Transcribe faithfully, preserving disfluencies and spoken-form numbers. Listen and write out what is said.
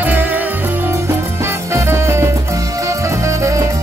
(no speech)